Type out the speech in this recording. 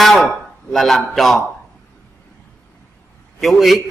Là làm tròn. Chú ý.